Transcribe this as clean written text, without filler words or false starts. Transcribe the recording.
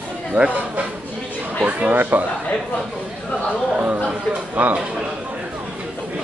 Right? Where's my iPod?